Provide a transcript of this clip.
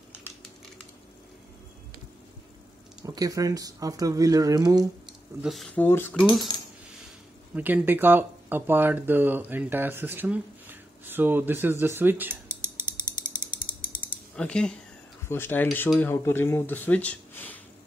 Okay friends, after we'll remove the 4 screws, we can take out apart the entire system. So this is the switch. Okay, first I'll show you how to remove the switch.